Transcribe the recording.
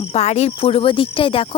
বাড়ির পূর্ব দিকটায় দেখো।